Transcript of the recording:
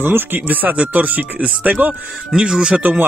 Nóżki, wysadzę torsik z tego, niż ruszę tą